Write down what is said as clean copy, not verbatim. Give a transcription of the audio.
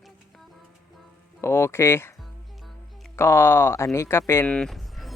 โอเค ก็อันนี้ก็เป็น